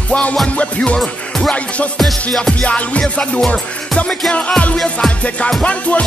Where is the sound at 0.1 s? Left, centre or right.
Left.